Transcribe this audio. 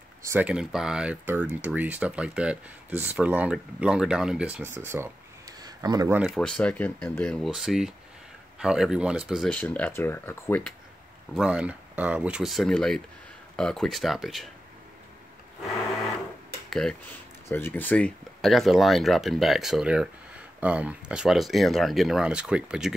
2nd and 5, 3rd and 3, stuff like that. This is for longer down in distances. So I'm going to run it for a second, and then we'll see how everyone is positioned after a quick run, which would simulate a quick stoppage. Okay, so as you can see, I got the line dropping back, so they're that's why those ends aren't getting around as quick. But you can